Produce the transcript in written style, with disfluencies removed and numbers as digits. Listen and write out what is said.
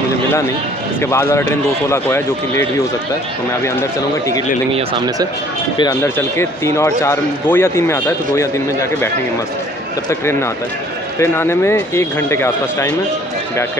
मुझे मिला नहीं। इसके बाद वाला ट्रेन 2:16 को है, जो कि लेट भी हो सकता है। तो मैं अभी अंदर चलूँगा, टिकट ले लेंगे यहाँ सामने से, फिर अंदर चल के 3 और 4, 2 या 3 में आता है, तो 2 या 3 में जाके बैठेंगे मस्त, जब तक ट्रेन ना आता है। ट्रेन आने में 1 घंटे के आसपास टाइम है, बैठ के।